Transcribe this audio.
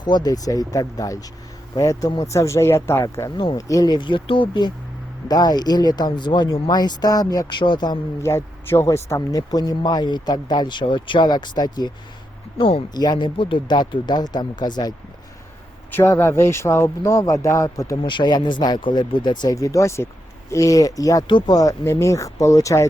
Знаходиться і так далі. Поэтому це вже я так, ну, или в Ютубі, да, или там дзвоню майстрам, якщо там я чогось там не понімаю і так далі. От вчора, кстати, ну, я не буду дату, да, там казати. Вчора вийшла обнова, да, тому що я не знаю, коли буде цей відосик. І я тупо не міг, виходить,